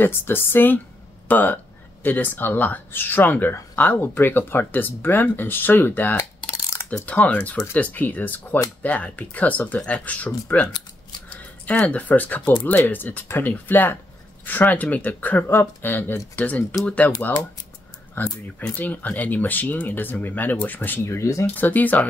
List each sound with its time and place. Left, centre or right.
0.0 s speech: left
18.2 s speech: left
21.0 s speech: left
21.5 s speech: left